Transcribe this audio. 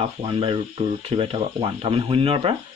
Half, 1 by root 2, root 3 by 1, তাৰমানে শূন্যৰ পৰা।